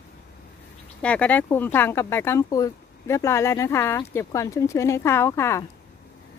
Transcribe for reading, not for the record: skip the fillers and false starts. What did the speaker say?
ยายก็ได้คลุมฟางกับใบก้ามปูเรียบร้อยแล้วนะคะเก็บความชุ่มชื้นให้เขาค่ะ